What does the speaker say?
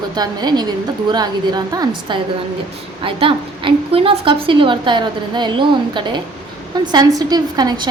ಗೊತ್ತಾದಮೇಲೆ ನೀವು ಇವರಿಂದ ದೂರ ಆಗಿದ್ದೀರಾ ಅಂತ ಅನಿಸ್ತಾ ಇದೆ ನನಗೆ, ಆಯಿತಾ? And queen of cups ಇಲ್ಲಿ ಬರ್ತಾ ಇರೋದ್ರಿಂದ ಎಲ್ಲೋ ಒಂದು ಕಡೆ ಒಂದು ಸೆನ್ಸಿಟಿವ್ ಕನೆಕ್ಷನ್.